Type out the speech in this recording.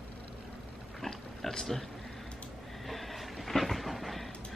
That's the.